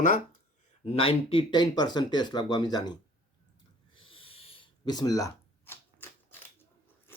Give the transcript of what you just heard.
না, 99% টেস্ট লাগবো আমি জানি। বিসমিল্লাহ।